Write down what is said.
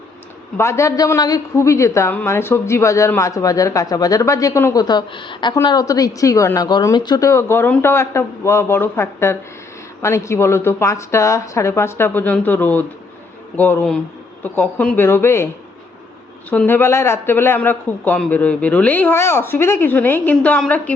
বাজার যেমন আগে খুবই যেতাম, মানে সবজি বাজার, মাছ বাজার, কাঁচা বাজার বা যে কোনো কোথাও, এখন আর অতটা ইচ্ছেই করে না। গরমের চোটে, গরমটাও একটা বড় ফ্যাক্টর। মানে কি বলো তো, 5টা 5:30 পর্যন্ত রোদ, গরম, তো কখন বেরোবে? সন্ধেবেলায় রাত্রেবেলায় আমরা খুব কম বেরোই, বেরোলেই হয়, অসুবিধা কিছু নেই, কিন্তু আমরা কি।